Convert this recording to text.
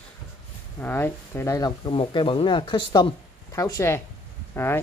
Đấy, thì đây là một cái bẩn custom tháo xe. Đấy.